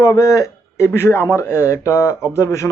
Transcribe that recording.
ভাবে এ বিষয়ে আমার একটা অবজারভেশন।